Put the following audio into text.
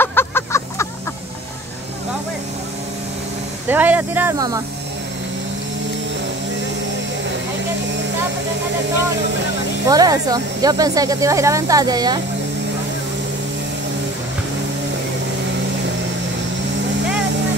¿Te vas a ir a tirar, mamá? Hay que disfrutar porque no es de todos los días. Por eso, yo pensé que te ibas a ir a aventar de allá.